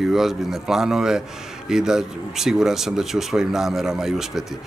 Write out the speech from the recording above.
I ozbiljne planove i da siguran sam da će u svojim namerama i uspeti.